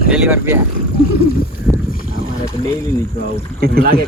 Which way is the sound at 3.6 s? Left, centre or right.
Right.